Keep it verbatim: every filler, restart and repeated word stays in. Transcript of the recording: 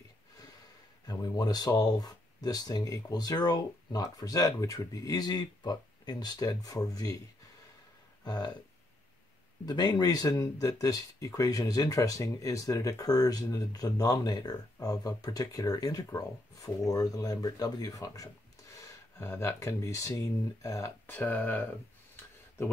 And we want to solve this thing equals zero, not for z, which would be easy, but instead for v. Uh, the main reason that this equation is interesting is that it occurs in the denominator of a particular integral for the Lambert W function. Uh, that can be seen at uh, the